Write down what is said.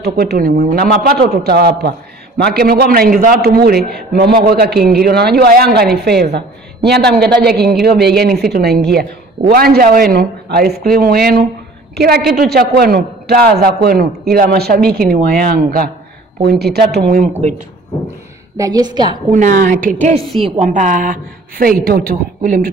Kwetu ni muhimu na mapato tutawapa. Maana mlikuwa mnaingiza watu bure, mmeamua kuweka kiingilio, na najua Yanga ni fedha. Nyinyi hata mngetaja kiingilio bei gani, sisi tunaingia. Uwanja wenu, ice cream yenu, kila kitu cha kwenu, taa za kwenu, ila mashabiki ni wa Yanga. Pointi tatu muhimu kwetu. Da Jessica, kuna tetesi kwamba Fei Toto yule mtoto.